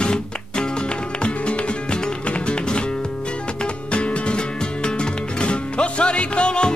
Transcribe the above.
Rosarito.